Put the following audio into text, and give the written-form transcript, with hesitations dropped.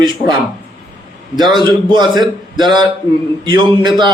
Forum. যারা যোগ্য আছেন, যারা ইয়ং নেতা।